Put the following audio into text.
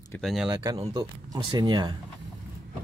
Kita nyalakan untuk mesinnya.